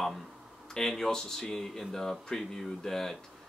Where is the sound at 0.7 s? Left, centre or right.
Centre.